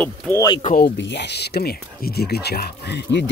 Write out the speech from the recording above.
Good boy, Colby. Yes, come here. You did a good job. You did.